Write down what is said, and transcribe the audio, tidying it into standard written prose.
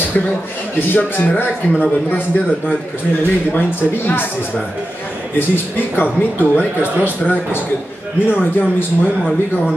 Ja siis hakkasime rääkima nagu, et ma tahtsin teada, et noh, et kas neile meeldib ainult see viis siis või. Ja siis pikalt mitu väikest last rääkiski, et mina ei tea, mis mu emal viga on.